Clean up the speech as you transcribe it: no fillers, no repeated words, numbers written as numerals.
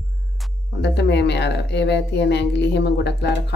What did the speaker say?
හොඳට මේ අර ඒවැ තියෙන ඇඟිලි එහෙම ගොඩක් වෙලාවට.